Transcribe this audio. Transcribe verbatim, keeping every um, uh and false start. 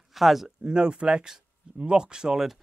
Has no flex, rock solid.